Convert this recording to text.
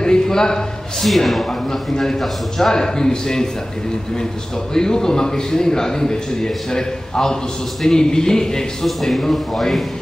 Agricola siano ad una finalità sociale, quindi senza evidentemente scopo di lucro, ma che siano in grado invece di essere autosostenibili e sostengono poi